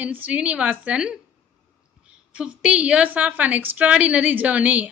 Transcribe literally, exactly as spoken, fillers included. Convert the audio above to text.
N Srinivasan, fifty years of an extraordinary journey.